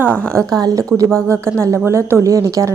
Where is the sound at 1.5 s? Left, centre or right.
Right.